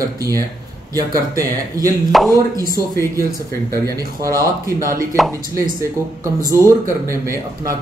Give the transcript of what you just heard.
करती हैं या करते हैं, ये lower oesophageal sphincter यानी खुराक की नाली के निचले हिस्से को कमज़ोर करने में अपना।